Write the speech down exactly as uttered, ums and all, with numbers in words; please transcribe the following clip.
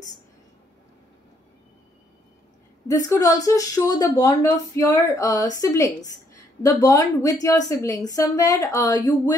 This could also show the bond of your uh, siblings, the bond with your siblings. Somewhere uh, you will.